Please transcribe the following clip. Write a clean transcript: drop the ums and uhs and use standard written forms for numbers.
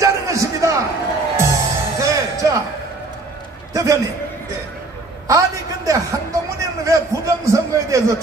자는 것입니다. 네. 자, 대표님. 네. 아니 근데 한동훈이는 왜 부정선거에 대해서